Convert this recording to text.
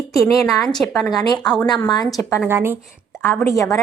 తినేనా అని చెప్పాను కానీ, అవునమ్మా అని చెప్పాను కానీ ఆవిడ ఎవరు?